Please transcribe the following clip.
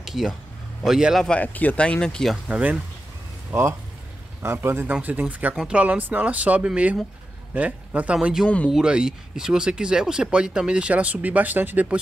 Aqui, ó. Ó, e ela vai aqui, ó, tá indo aqui, ó, tá vendo? Ó, a planta, então você tem que ficar controlando, senão ela sobe mesmo, né? No tamanho de um muro aí. E se você quiser, você pode também deixar ela subir bastante depois.